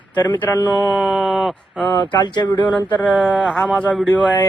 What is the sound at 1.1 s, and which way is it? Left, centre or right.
Speech, centre.